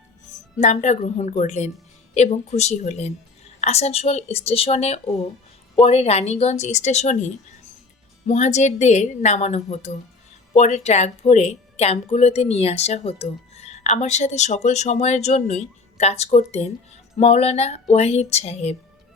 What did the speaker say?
নামটা গ্রহণ করলেন এবং খুশি হলেন। আসানসোল স্টেশনে ও পরে রানীগঞ্জ স্টেশনে মোহাজেরদের নামানো হতো। পরে ট্রাক ভরে ক্যাম্পগুলোতে নিয়ে আসা হতো। আমার সাথে সকল সময়ের জন্যই কাজ করতেন মাওলানা ওয়াহিদ সাহেব।